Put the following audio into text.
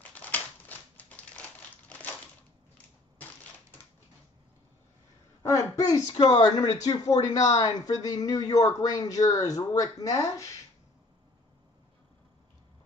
All right, base card number 249 for the New York Rangers, Rick Nash.